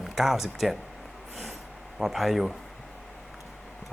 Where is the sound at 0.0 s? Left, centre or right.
Centre.